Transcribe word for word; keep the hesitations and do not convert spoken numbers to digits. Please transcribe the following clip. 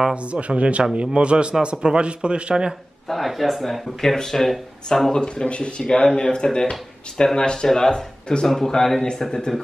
Z osiągnięciami. Możesz nas oprowadzić po tej ścianie? Tak, jasne. Pierwszy samochód, którym się ścigałem, miałem wtedy czternaście lat. Tu są puchary, niestety tylko.